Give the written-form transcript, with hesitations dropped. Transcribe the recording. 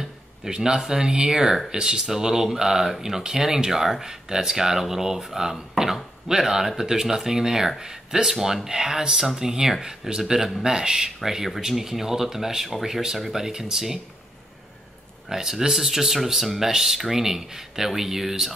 There's nothing here. It's just a little, canning jar that's got a little, lid on it, but there's nothing there. This one has something here. There's a bit of mesh right here. Virginia, can you hold up the mesh over here so everybody can see? Right, so this is just sort of some mesh screening that we use.